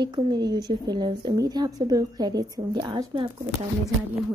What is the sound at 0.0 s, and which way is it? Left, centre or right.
Speech, centre.